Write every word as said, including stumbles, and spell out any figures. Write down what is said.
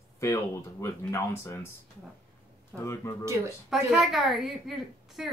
Filled with nonsense. Shut up. I like my robes. Do it. But Do it. Khadgar, you, you're serious.